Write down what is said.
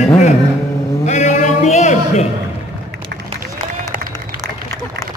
Allez, on l'encourage.